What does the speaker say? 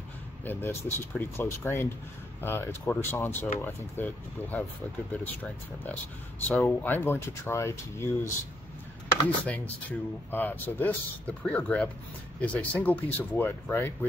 In this. This is pretty close grained. It's quarter sawn, so I think that we'll have a good bit of strength from this. So I'm going to try to use these things to, so this, the Prier grip, is a single piece of wood, right?